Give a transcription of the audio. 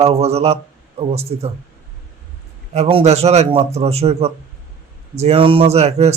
উপজেলাত অবস্থিত এবং দেশর একমাত্র সৈকত, যিয়ানর মাঝে একই।